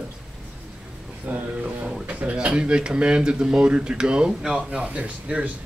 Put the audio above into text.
So yeah. See, they commanded the motor to go. No, there's.